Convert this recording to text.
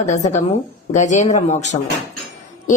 దశకము గజేంద్ర మోక్షము.